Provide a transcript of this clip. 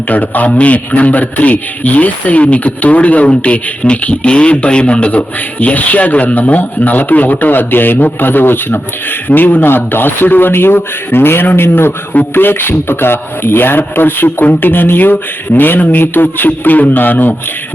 ఉంటాడు. ఆమేన్. నెంబర్ 3, యేసయ్య నీకు తోడుగా ఉంటే నీకు ఏ భయం ఉండదు. యెషయా గ్రంథము 41వ అధ్యాయము 10వ వచనం, నీవు నా దాసుడు అనియు నేను నిన్ను ఉపేక్షింపక ఏర్పరచుకొంటిననియు నేను మీతో చెప్పి ఉన్నాను.